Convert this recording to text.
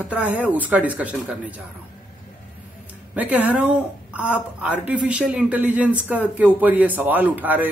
खतरा है उसका डिस्कशन करने जा रहा हूं। मैं कह रहा हूं आप आर्टिफिशियल इंटेलिजेंस के ऊपर ये सवाल उठा रहे।